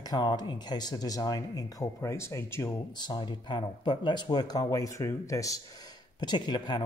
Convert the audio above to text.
Card in case the design incorporates a dual-sided panel. But let's work our way through this particular panel.